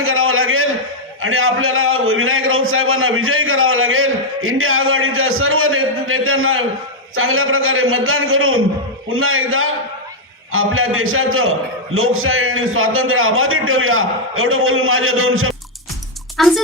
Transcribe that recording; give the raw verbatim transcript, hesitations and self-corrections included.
करावं लागेल आणि आपल्याला विनायक राऊत साहेबांना विजयी करावं लागेल. इंडिया आघाडीच्या सर्व ने- नेत्यांना चांगल्या प्रकारे मतदान करून पुन्हा एकदा आपल्या देशाचं लोकशाही आणि स्वातंत्र्य अबाधित ठेवूया. एवढं बोलून माझे दोन शब्द. आमचे.